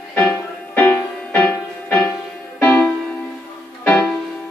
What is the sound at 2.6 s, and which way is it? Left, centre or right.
Music, centre.